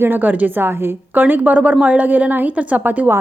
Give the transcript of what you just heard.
घेणं गरजेचं आहे. कणिक बरोबर मळलं गेलं नाही तर चपाती.